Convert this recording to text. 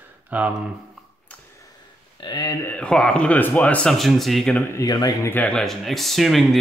And wow, look at this. What assumptions are you gonna make in your calculation? Assuming the